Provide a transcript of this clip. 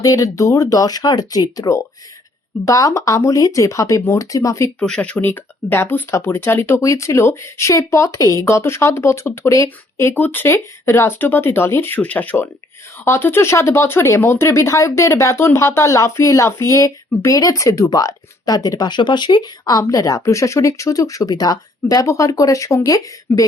তাদের দুর্দশার চিত্র। বাম আমলে যেভাবে মর্জিমাফিক প্রশাসনিক ব্যবস্থা পরিচালিত হয়েছিল, সে পথে গত 7 বছর ধরে এগোচ্ছে রাষ্ট্রবাদী দলের সুশাসন। অথচ 7 বছরে মন্ত্রী বিধায়কদের বেতন ভাতা লাফিয়ে লাফিয়ে বেড়েছে দুবার। তাদের পাশাপাশি আমলারা প্রশাসনিক সুযোগ সুবিধা ব্যবহার করার সঙ্গে।